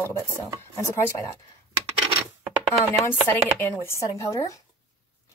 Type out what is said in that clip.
A little bit, so I'm surprised by that. Now I'm setting it in with setting powder.